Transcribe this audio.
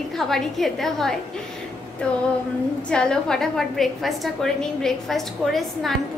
খাবারই খেতে হয়। তো চলো ফটাফট ব্রেকফাস্টটা করে নিই। ব্রেকফাস্ট করে স্নান।